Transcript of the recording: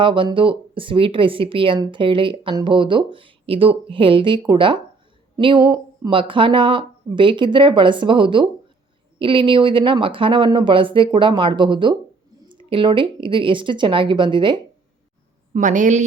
ಒಂದು sweet recipe ಅಂಥೇಳಿ ಅನ್ಬೋದು. ಇದು ಹೆಲ್ದಿ ಕೂಡ. ನೀವು ಮಖಾನ ಬೇಕಿದ್ದರೆ ಬಳಸಬಹುದು. ಇಲ್ಲಿ ನೀವು ಇದನ್ನು ಮಖಾನವನ್ನು ಬಳಸದೆ ಕೂಡ ಮಾಡಬಹುದು. ಇಲ್ಲಿ ನೋಡಿ, ಇದು ಎಷ್ಟು ಚೆನ್ನಾಗಿ ಬಂದಿದೆ. ಮನೆಯಲ್ಲಿ.